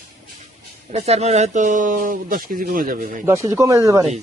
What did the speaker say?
এটা 4 মাস হয়তো 10 কেজি কমে যাবে ভাই। 10 কেজি কমে যেতে পারে।